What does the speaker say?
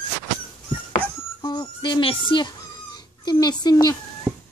Oh, they miss you. They're missing you.